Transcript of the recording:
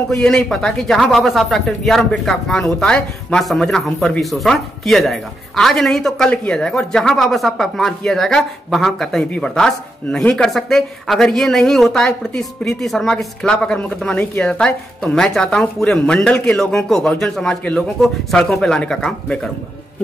को ये नहीं पता कि जहां बाबा साहब doctor BR Ambedkar का अपमान होता है वहां समझना हम पर भी शोषण किया जाएगा, आज नहीं तो कल किया जाएगा। और जहां बाबा साहब का अपमान किया जाएगा वहां कतई भी बर्दाश्त नहीं कर सकते। अगर ये नहीं होता है, प्रीति शर्मा के खिलाफ अगर मुकदमा नहीं किया जाता है, तो मैं चाहता हूं पूरे मंडल के लोगों को, बहुजन समाज के लोगों को सड़कों पर लाने का काम मैं करूंगा।